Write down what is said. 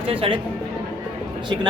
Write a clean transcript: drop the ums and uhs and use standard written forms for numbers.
शाळेत शिकणार.